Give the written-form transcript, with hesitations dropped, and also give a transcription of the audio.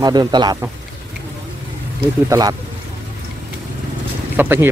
มาเดินตลาดเนาะ นี่คือตลาด สัตหีบ